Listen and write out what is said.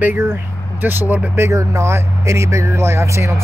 Bigger, just a little bit bigger, not any bigger like I've seen on